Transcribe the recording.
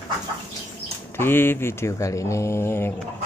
Di video kali ini.